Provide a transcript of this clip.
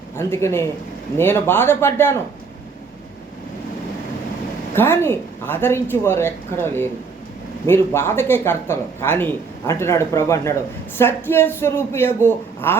అందుకని నేను బాధపడ్డాను, కానీ ఆదరించేవారు ఎక్కడా లేరు. మీరు బాధకే కర్తలు. కానీ అంటున్నాడు ప్రభు, అంటున్నాడు, సత్యస్వరూపియగు.